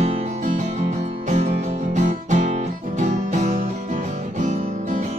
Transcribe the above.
(no speech)